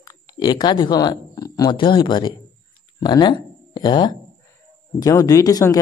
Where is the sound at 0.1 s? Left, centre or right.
Centre.